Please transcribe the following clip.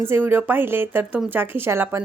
Video पाहिले तर तुमच्या खिशाला पण.